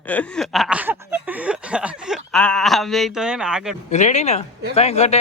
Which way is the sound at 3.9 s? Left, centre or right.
Centre.